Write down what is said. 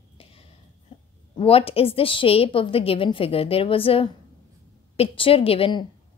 What is the shape of the given figure? There was a picture given.